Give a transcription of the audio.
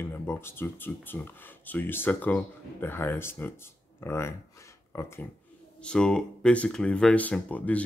In a box 2 2 2. So you circle the highest note. All right. Okay. So basically, very simple. This